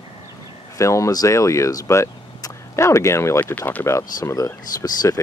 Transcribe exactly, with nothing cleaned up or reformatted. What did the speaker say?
film azaleas, but now and again we like to talk about some of the specific